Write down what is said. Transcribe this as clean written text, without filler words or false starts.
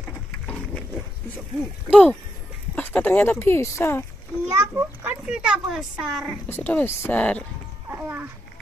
Bisa buka. Tuh, Aska ternyata bisa. Iya, aku kan sudah besar. Sudah besar. Alah.